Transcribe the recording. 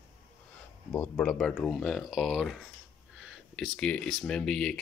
बहुत बड़ा बेडरूम है और इसमें भी ये।